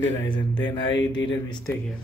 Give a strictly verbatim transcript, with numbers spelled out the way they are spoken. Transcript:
Ryzen. Then I did a mistake here.